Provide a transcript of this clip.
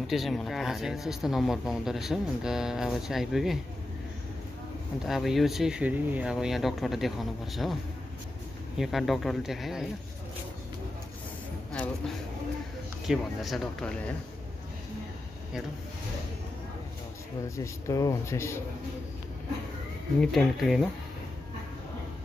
त्यो चाहिँ मलाई थाहा छैन। यस्तो नम्बर पाउँदो रहेछ। अन्त अब चाहिँ आइपुगेँ। अन्त अब यो चाहिँ फेरि अब यहाँ डक्टरलाई देखाउनु पर्छ हो। यो कार्ड डक्टरले देखायो होइन, अब के भन्दो रहेछ डक्टरले होइन, हेरौँ। हस्पिटल चाहिँ यस्तो हुन्छ, neat and clean हो।